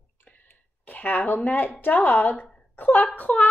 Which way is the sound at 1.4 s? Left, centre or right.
Left.